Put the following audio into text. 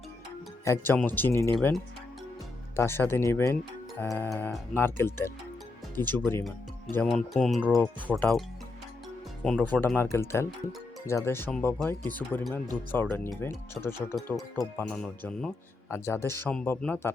1 চামচ চিনি নেবেন, তার সাথে নেবেন নারকেল তেল কিছু পরিমাণ, যেমন 15 ফোঁটা নারকেল তেল। যাদের সম্ভব হয় কিছু পরিমাণ দুধ পাউডার নেবেন ছোট ছোট তো টোপ বানানোর জন্য। আর যাদের সম্ভব না।